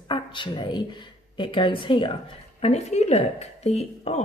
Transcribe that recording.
Actually, it goes here. And if you look, the